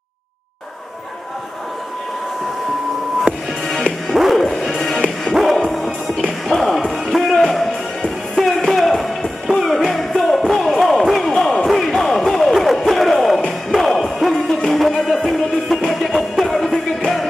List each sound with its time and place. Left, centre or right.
3.3 s music: right
4.1 s music: centre
5.3 s music: centre
11.8 s a sound: centre
13.7 s music: centre